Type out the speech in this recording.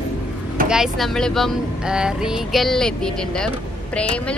Guys, നമ്മളിപ്പം റീഗലിൽ എത്തിയിട്ടുണ്ട്. പ്രേമലു.